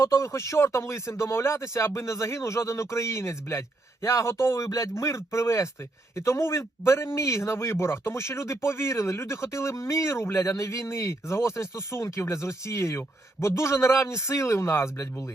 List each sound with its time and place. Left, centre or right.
0.0 s a man's voice: left